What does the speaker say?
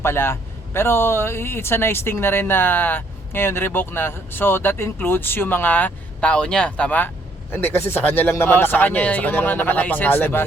Pala. Pero it's a nice thing na rin na ngayon revoke na. So that includes yung mga tao niya, tama? Hindi, kasi sa kanya lang naman Oh, sa kanya yung mga sa kanya lang naman nakapangalan naka-license, diba? eh.